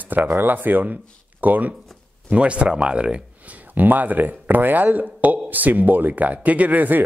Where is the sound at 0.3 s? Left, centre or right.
Right.